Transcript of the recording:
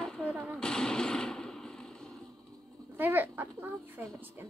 I actually don't know. Favorite? I don't have a favorite skin.